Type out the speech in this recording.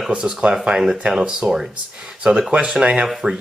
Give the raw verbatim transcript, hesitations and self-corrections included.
Is clarifying the Ten of Swords. So the question I have for